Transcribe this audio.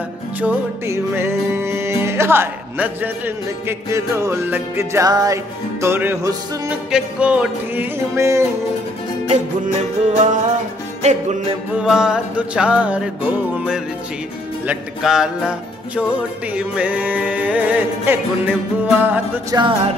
चोटी में। हाय नजर न केकरो लग जाए तोरे हुस्न के कोठी में। एगो नेबुआ दो चार गो मिर्ची लटकाला चोटी में। एगो नेबुआ दो चार।